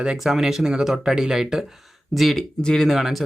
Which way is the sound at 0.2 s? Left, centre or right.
Centre.